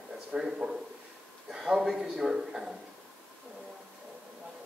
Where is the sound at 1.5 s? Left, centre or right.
Centre.